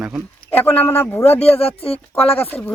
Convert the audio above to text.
এখন আমরা ভুড়া দিয়ে যাচ্ছি, কলা গাছের।